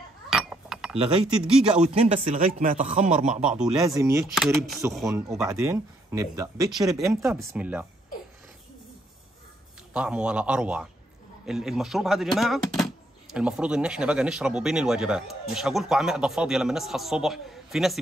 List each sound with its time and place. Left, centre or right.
0.3 s clink: centre
1.8 s speech: centre
3.4 s speech: centre
9.9 s speech: centre